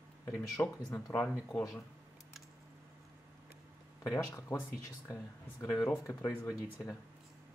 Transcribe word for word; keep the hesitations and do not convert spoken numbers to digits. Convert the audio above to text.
Ремешок из натуральной кожи. Пряжка классическая, с гравировкой производителя.